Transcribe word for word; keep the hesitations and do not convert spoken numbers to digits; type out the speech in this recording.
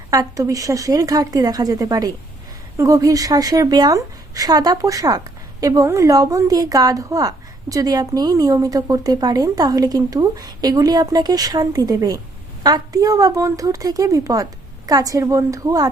আত্মবিশ্বাসের ঘাটতি দেখা যেতে পারে। গভীর শ্বাসের ব্যায়াম, সাদা পোশাক এবং লবণ দিয়ে গা ধোয়া যদি আপনি নিয়মিত করতে পারেন, তাহলে কিন্তু এগুলি আপনাকে শান্তি দেবে। আত্মীয় বা বন্ধুর থেকে বিপদ। কাছের বন্ধু।